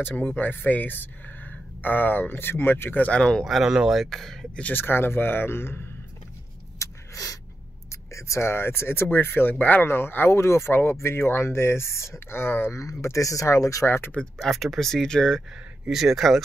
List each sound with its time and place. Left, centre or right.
0.1 s speech: left
3.1 s speech: centre
3.4 s speech: centre
4.7 s speech: left
6.8 s a sound: left
7.9 s speech: left
12.7 s speech: left
13.8 s speech: left
14.4 s speech: centre
15.9 s speech: centre